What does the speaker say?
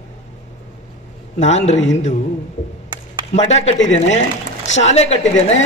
ನಾನ್ರಿ ಹಿಂದೂ, ಮಠ ಕಟ್ಟಿದ್ದೇನೆ, ಶಾಲೆ ಕಟ್ಟಿದ್ದೇನೆ.